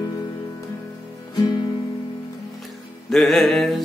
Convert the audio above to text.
There's